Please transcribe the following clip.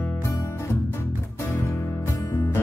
(no speech)